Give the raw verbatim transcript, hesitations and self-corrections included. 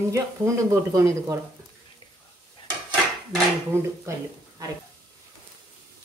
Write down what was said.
கொஞ்சம் பூண்டும் போட்டுக்கணும். இது கூட நாலு பூண்டு பல் அரை.